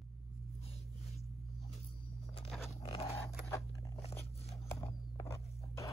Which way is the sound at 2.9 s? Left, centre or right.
Centre.